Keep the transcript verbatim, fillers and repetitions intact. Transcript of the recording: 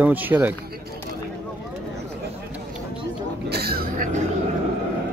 O'tish kerak.